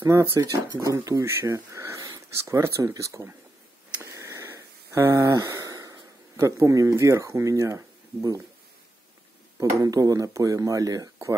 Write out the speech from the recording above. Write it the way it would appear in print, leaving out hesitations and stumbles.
16 грунтующая с кварцевым песком. Как помним, верх у меня был погрунтовано по эмали.